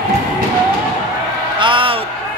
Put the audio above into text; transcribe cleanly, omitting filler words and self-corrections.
Out.